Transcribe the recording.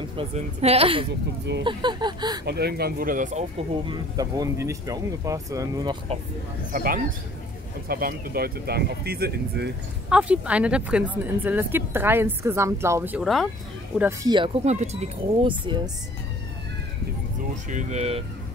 Manchmal sind, Eifersucht und so. Und irgendwann wurde das aufgehoben. Da wurden die nicht mehr umgebracht, sondern nur noch auf verbannt. Und verbannt bedeutet dann auf diese Insel. Auf die eine der Prinzeninseln. Es gibt drei insgesamt, glaube ich, oder? Oder vier. Guck mal bitte, wie groß sie ist. Die sind so schöne.